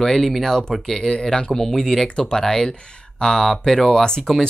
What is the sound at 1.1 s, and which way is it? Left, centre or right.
Speech, left.